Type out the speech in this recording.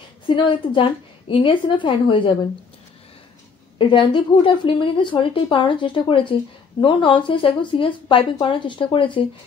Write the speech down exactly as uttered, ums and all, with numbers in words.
Cinema দেখতে যান, Indian cinema fan হয়ে যাবেন। রণদীপ হুডার ফিল্ম মেকিংয়ে সলিডটাই বানানোর চেষ্টা করেছে, নো ননসেন্স, একদম সিরিয়াস পাইপিং বানানোর চেষ্টা করেছে।